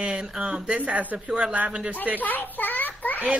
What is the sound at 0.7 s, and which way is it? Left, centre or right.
Speech, right.